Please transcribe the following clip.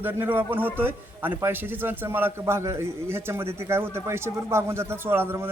उदरनिर्वाह पण होतोय आणि पैशाची चणचण मला भाग ह्याच्यामध्ये ते काय होतं, पैसे पण भागून जातात 16,000मध्ये.